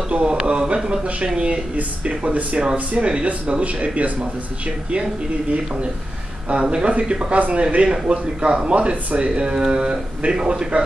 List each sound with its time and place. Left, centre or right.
0.1 s speech: right
7.3 s speech: right